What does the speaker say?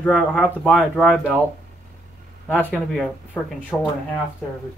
I have to buy a drive belt. That's going to be a freaking chore and a half to